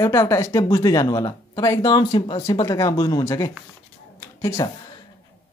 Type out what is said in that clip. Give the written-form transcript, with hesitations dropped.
एउटा एउटा स्टेप बुझ्दै जानु होला, तपाईँ एकदम सिम्पल तरिकामा बुझ्नुहुन्छ कि, ठिक छ।